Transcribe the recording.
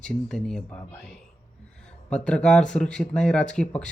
चिंतनीय बाब आहे. पत्रकार सुरक्षित नाही, राजकीय पक्ष.